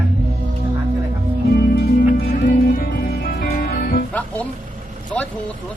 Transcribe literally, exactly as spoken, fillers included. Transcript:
ทหารชื่ออะไรครับ กระผมร้อยโทสุร